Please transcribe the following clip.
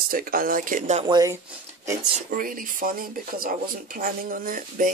I like it that way. It's really funny because I wasn't planning on it being.